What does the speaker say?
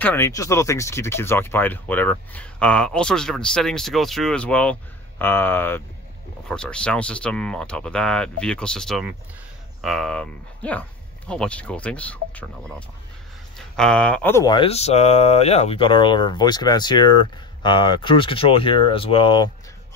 Kind of neat, just little things to keep the kids occupied, whatever. All sorts of different settings to go through as well. Of course, our sound system on top of that, vehicle system. Yeah, a whole bunch of cool things. Turn that one off. Otherwise, yeah, we've got all of our voice commands here, cruise control here as well.